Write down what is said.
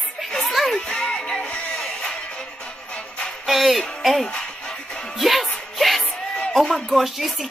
Slay. Hey, hey. Yes, yes. Oh my gosh, you see.